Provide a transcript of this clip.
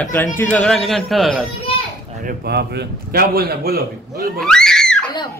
Crunchy लग रहा है लेकिन अच्छा लग रहा है। अरे बाप रे, क्या बोलना, बोलो अभी, बोलो बोलो।